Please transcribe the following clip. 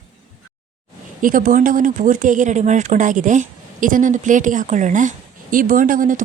ಈಗ ಬೋಂಡವನ್ನು ಪೂರ್ತಿಯಾಗಿ ರೆಡಿ ಮಾಡಿಟ್ಕೊಂಡಾಗಿದೆ. ಇದನ್ನೊಂದು ಪ್ಲೇಟಿಗೆ ಹಾಕೊಳ್ಳೋಣ. ಈ ಬೋಂಡವನ್ನು.